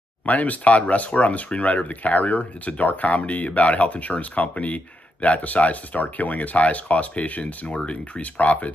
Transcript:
My name is Todd Ressler. I'm the screenwriter of The Carrier. It's a dark comedy about a health insurance company that decides to start killing its highest cost patients in order to increase profits.